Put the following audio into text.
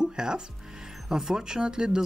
have. Unfortunately, the